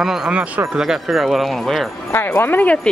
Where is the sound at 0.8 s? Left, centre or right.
Centre.